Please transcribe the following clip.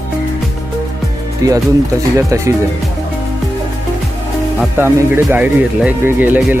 ती अजून तशीच्या तशीच आहे. आता आम्ही इकडे गाईड घेतला. इकडे गेल्या गेल्या.